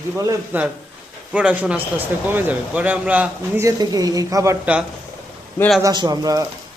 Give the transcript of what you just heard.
কি বলে আপনার প্রোডাকশন আস্তে আস্তে কমে যাবে। পরে আমরা নিজে থেকেই এই খাবারটা, মেরাজ আসো, আমরা।